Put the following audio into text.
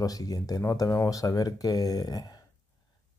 Lo siguiente, ¿no? También vamos a ver que